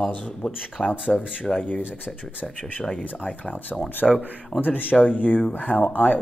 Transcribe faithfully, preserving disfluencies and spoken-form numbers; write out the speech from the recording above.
Which cloud service should I use, et cetera, et cetera. Should I use iCloud, so on. So I wanted to show you how I